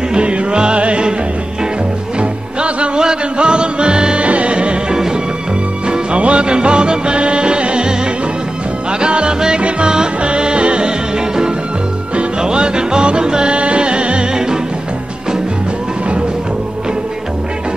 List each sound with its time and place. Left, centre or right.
0.1 s music: right
2.1 s music: right
3.0 s music: right
4.9 s music: right
6.1 s music: right
6.4 s music: right
12.4 s music: right